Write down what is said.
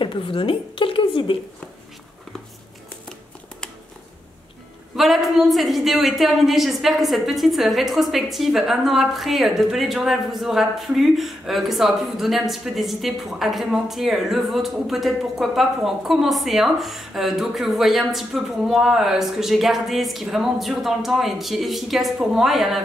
Elle peut vous donner quelques idées. Voilà tout le monde, cette vidéo est terminée. J'espère que cette petite rétrospective un an après de Bullet Journal vous aura plu, que ça aura pu vous donner un petit peu des idées pour agrémenter le vôtre ou peut-être pourquoi pas pour en commencer un. Donc vous voyez un petit peu pour moi ce que j'ai gardé, ce qui vraiment dure dans le temps et qui est efficace pour moi, et à l'inverse